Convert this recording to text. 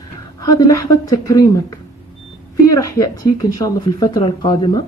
هذه لحظة تكريمك، في راح يأتيك إن شاء الله في الفترة القادمة.